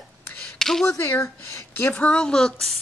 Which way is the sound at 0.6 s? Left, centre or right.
Centre.